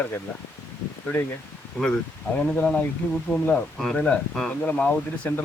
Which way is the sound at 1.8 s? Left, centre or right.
Centre.